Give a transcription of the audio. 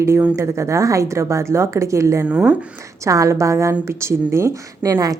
ఉంటుంది కదా హైదరాబాద్లో, అక్కడికి వెళ్ళాను. చాలా బాగా అనిపించింది. నేను.